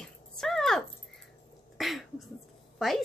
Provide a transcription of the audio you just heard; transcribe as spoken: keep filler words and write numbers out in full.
Stop! Spicy.